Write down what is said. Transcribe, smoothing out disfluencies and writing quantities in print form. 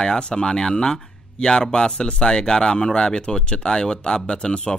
የ20/80 እና የ40/60 የጋራ መኖሪያ ቤቶች ዕጣ የወጣበትን ሶፍት።